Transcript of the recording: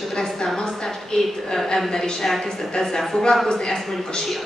A Bresztel masszázs, 7 ember is elkezdett ezzel foglalkozni, ezt mondjuk a.